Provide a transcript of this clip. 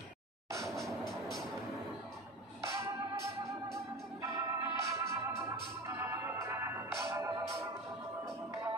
(no speech)